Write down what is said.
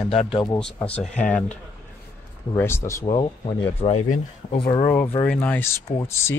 And that doubles as a hand rest as well when you're driving. Overall, very nice sports seat.